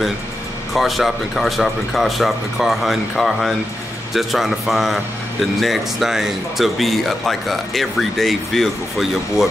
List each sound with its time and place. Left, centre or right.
0.7 s speech: centre